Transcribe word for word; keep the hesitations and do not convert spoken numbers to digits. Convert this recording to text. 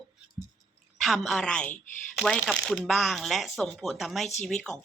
ทำอะไรไว้กับคุณบ้างและส่งผลทำให้ชีวิตของ